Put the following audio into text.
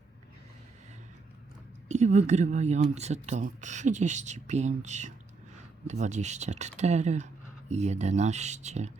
I wygrywające to 35, 24, 11.